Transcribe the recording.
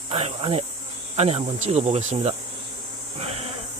아유, 안에 한번 찍어 보겠습니다.